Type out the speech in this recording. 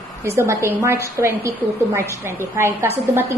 Is dumating March 22 to March 25. Kaso dumating